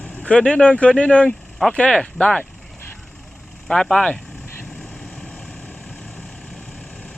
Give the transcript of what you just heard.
คืนนิดนึงคืนนิดนึงโอเคได้ ไปไป